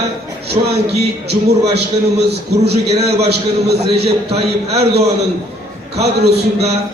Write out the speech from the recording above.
Şu anki Cumhurbaşkanımız, kurucu Genel Başkanımız Recep Tayyip Erdoğan'ın kadrosunda.